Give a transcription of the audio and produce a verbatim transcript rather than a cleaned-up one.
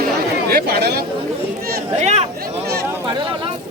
हे पाडायला.